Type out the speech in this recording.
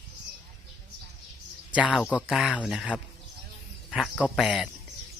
เจ้าก็9นะครับ พระก็8